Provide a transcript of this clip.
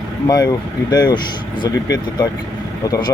Маю ідею ж заліпити так.